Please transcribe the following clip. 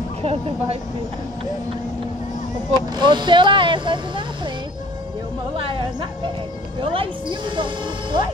Você vai ver. O seu Laércio vai na frente. Eu, meu Laércio na frente. Eu lá em cima, não foi?